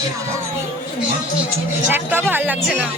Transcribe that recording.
একটাও ভালো লাগছে না।